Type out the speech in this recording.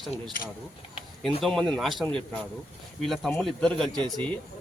చేసినాడు, ఎంతోమంది నాశనం చెప్పినాడు. వీళ్ళ తమ్ముళ్ళు ఇద్దరు కలిసేసి.